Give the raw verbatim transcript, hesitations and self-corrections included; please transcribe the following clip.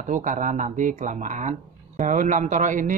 Karena nanti kelamaan. Daun lamtoro ini.